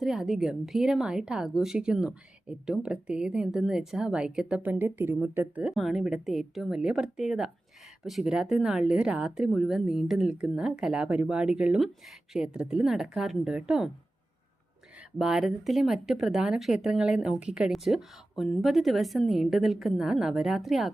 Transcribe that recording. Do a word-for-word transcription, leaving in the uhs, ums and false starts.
അതിഗംഭീരമായിട്ട് ആഘോഷിക്കുന്നു. ഏറ്റവും പ്രത്യേകത എന്തെന്ന് വെച്ചാൽ വൈക്കത്തപ്പന്റെ തിരുമുറ്റത്ത് ആണ് ഇവിടുത്തെ ഏറ്റവും വലിയ പ്രത്യേകത. അപ്പോൾ ശിവരാത്രി നാളിൽ രാത്രി മുഴുവൻ നീണ്ടു നിൽക്കുന്ന കലാപരിപാടികളും ക്ഷേത്രത്തിൽ നടക്കാറുണ്ട് കേട്ടോ. ഭാരതത്തിലെ മറ്റ് പ്രധാന ക്ഷേത്രങ്ങളെ നോക്കിക്കഴിഞ്ഞ് ഒൻപത് ദിവസം നീണ്ടു നിൽക്കുന്ന നവരാത്രി.